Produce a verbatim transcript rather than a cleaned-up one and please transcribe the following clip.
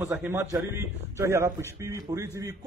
مزاحمت جاري وي، چاهې هغه په شپې وي، په ورځې وي.